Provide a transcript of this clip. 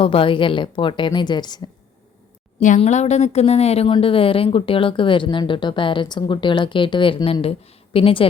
സ്വാഭാവികമല്ലേ, പോട്ടേന്ന് വിചാരിച്ച്. ഞങ്ങളവിടെ നിൽക്കുന്ന നേരം കൊണ്ട് വേറെയും കുട്ടികളൊക്കെ വരുന്നുണ്ട് കേട്ടോ. പാരൻസും കുട്ടികളൊക്കെ ആയിട്ട് വരുന്നുണ്ട്. പിന്നെ ചില